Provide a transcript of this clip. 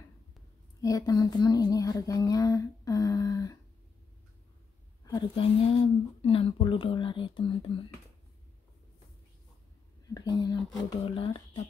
Ya teman-teman, ini harganya 60 dolar ya teman-teman. Harganya 60 dolar.